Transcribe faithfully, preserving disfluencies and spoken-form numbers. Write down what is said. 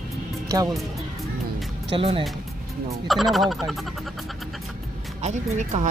क्या बोलते हो? नहीं। चलो ना यार। नो। इतना भाव खाई। अरे मैंने कहा।